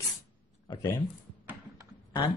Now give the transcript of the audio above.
Okay, and